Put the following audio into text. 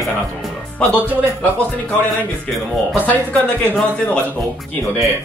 いかなと思います。まあどっちもね、ラコステに変わりはないんですけれども、まあ、サイズ感だけフランス製の方がちょっと大きいので、